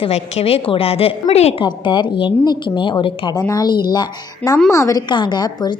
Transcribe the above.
வைக்கவே கூடாது. நம்முடைய கர்த்தர் என்றைக்குமே ஒரு கடனாளி இல்லை. நம்ம அவருக்காக பொறுத்து.